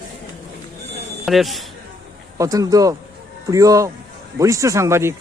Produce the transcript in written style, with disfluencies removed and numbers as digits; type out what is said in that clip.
আমাদের অত্যন্ত প্রিয় বরিষ্ঠ সাংবাদিক।